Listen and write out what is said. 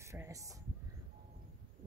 Fresh.